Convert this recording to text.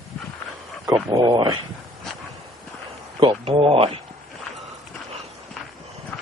Good boy. Good boy.